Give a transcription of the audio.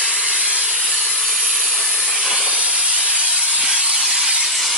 (no speech)